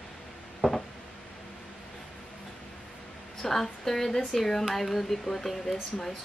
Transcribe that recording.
So after the serum, I will be putting this moisturizer.